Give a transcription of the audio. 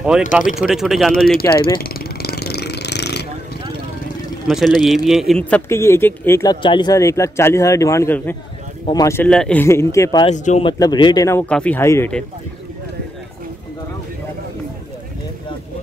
और ये काफ़ी छोटे छोटे जानवर लेके आए हुए हैं माशाल्लाह। ये भी हैं, इन सब के ये एक एक 1,40,000 1,40,000 डिमांड कर रहे हैं। और माशाल्लाह इनके पास जो मतलब रेट है ना वो काफ़ी हाई रेट है।